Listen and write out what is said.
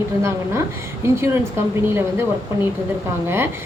இருந்தாங்கன்னா இன்சூரன்ஸ் கம்பெனியில் வந்து ஒர்க் பண்ணிகிட்டு இருந்திருக்காங்க.